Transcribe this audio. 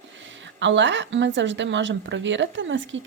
Але ми завжди можемо провірити, наскільки